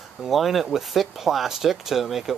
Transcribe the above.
And line it with thick plastic to make it